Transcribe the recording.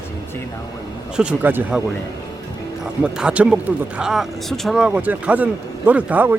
지금 진행하고 있는 거 수출까지 하고 네. 다 전복들도 다 수출하고 지금 가진 노력 다 하고.